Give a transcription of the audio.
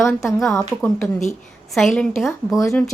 బలవంతంగా ఆపుకుంటుంది. సైలెంట్గా భోజనం.